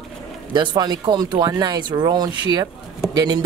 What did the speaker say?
Just for me come to a nice round shape, then him.